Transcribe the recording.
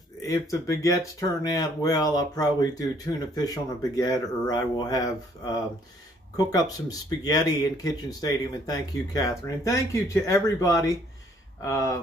If the baguettes turn out well, I'll probably do tuna fish on a baguette, or I will have cook up some spaghetti in Kitchen Stadium. And thank you, Catherine. And thank you to everybody.